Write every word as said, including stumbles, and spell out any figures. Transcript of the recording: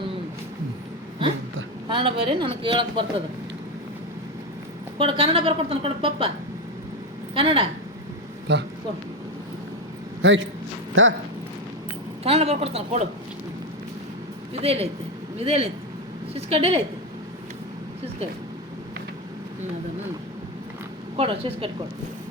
ಮುಂದೆ. ಹಾಂ, ಕನ್ನಡ ಬರೀ, ನನಗೆ ಹೇಳಕ್ಕೆ ಬರ್ತದೆ. ಕೊಡು, ಕನ್ನಡ ಬರ್ಕೊಡ್ತಾನೆ ಕೊಡು ಪಪ್ಪ. ಕನ್ನಡ ತಾ. ಕೊಡು. ಹೇಯ್ ತಾ. ಕನ್ನಡ ಬರ್ಕೊಡ್ತಾನೆ ಕೊಡು. ಇದೆಲ್ಲೈತೆ? ಇದೆಲ್ಲೈತೆ? ಶಿಸ್ಕಡ್ಡೆಲ್ಲೈತೆ? ಶಿಸ್ಕಡ್ಡೆ. ಹ್ಞೂ, ಅದನ್ನು ಕೊಡು, ಶಿಸ್ಕಡ್ಡೆ ಕೊಡು.